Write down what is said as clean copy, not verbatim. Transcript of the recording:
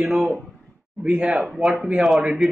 We have what we have already